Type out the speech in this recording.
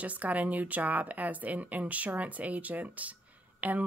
Just got a new job as an insurance agent, and